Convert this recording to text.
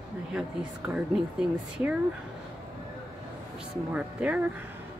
I have these gardening things here. There's some more up there.